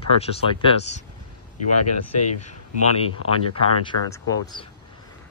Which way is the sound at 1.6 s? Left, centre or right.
Left.